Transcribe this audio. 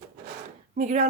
Migren.